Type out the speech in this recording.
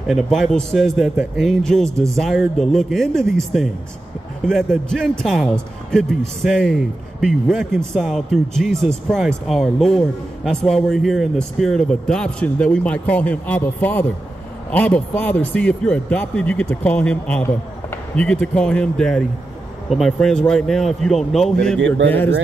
And the Bible says that the angels desired to look into these things, that the Gentiles could be saved, be reconciled through Jesus Christ our Lord. That's why we're here in the spirit of adoption, that we might call him Abba Father. Abba Father. See, if you're adopted, you get to call him Abba. You get to call him Daddy. But my friends, right now, if you don't know him, your dad is